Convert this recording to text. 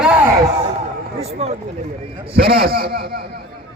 સરસ.